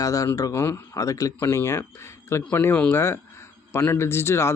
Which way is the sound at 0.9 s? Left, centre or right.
Left.